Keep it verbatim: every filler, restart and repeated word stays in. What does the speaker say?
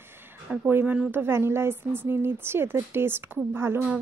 আর পরিমাণ মতো vanilla essence নিয়ে নিচ্ছি, এতে টেস্ট খুব ভালো হবে।